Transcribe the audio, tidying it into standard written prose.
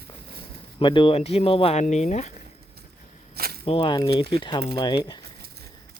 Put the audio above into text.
มาดูอันที่เมื่อวานนี้นะ เมื่อวานนี้ที่ทำไว้